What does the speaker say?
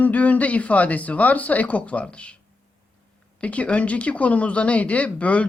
Bölündüğünde ifadesi varsa ekok vardır. Peki önceki konumuzda neydi?